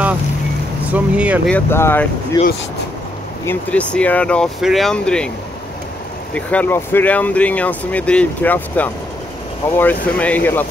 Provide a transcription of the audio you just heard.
Som helhet är just intresserade av förändring. Det är själva förändringen som är drivkraften. Har varit för mig hela